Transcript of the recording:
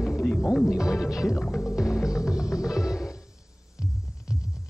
The only way to chill.